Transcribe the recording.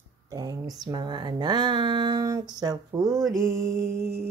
Thanks mga anak sa foodie.